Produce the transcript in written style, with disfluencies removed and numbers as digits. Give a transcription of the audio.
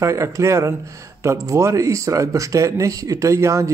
Erklären, daut woare Israel besteit nich ut deejanje,